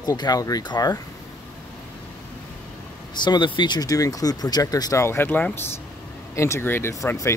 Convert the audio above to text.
Calgary car. Some of the features do include projector style headlamps, integrated front facing.